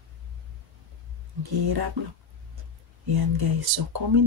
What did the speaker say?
Ang hirap, no? Ayan guys. So, comment.